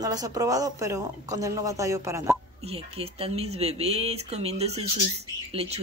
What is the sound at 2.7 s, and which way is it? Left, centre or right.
Speech, right.